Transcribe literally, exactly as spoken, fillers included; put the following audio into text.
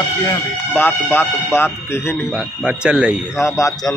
बात बात बात की ही नहीं। बात बात चल रही है। हाँ, बात चल।